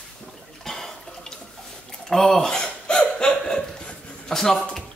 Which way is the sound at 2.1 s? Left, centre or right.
Centre.